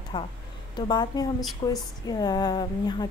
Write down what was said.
था। तो बाद में हम इसको इस यहाँ।